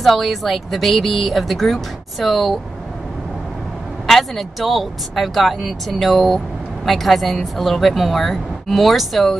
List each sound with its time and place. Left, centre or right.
0.0 s a woman's voice: centre
4.1 s a woman's voice: centre